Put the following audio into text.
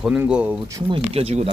거는 거 충분히 느껴지고.